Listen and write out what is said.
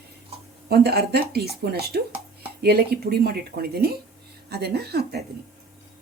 ಒಂದು ಅರ್ಧ ಟೀ ಸ್ಪೂನಷ್ಟು ಏಲಕ್ಕಿ ಪುಡಿ ಮಾಡಿ ಇಟ್ಕೊಂಡಿದ್ದೀನಿ, ಅದನ್ನು ಹಾಕ್ತಾಯಿದ್ದೀನಿ.